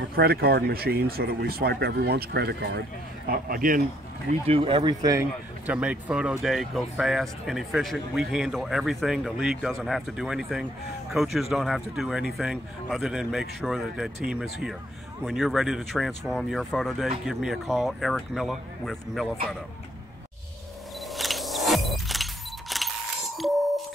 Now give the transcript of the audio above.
A credit card machine so that we swipe everyone's credit card. Again, we do everything to make photo day go fast and efficient. We handle everything. The league doesn't have to do anything. Coaches don't have to do anything other than make sure that their team is here. When you're ready to transform your photo day, give me a call, Eric Miller with Miller Photo.